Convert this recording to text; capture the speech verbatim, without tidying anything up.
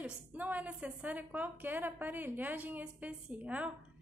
Não é necessária qualquer aparelhagem especial.